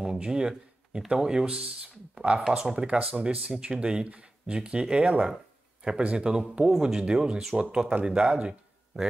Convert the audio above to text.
Um dia. Então eu faço uma aplicação desse sentido aí, de que ela, representando o povo de Deus em sua totalidade, né?